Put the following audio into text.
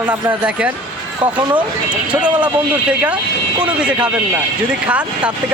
আপনারা দেখেন, কখনো ছোটোবেলা বন্ধুর থেকে কোনো কিছু খাবেন না, যদি খান তার থেকে।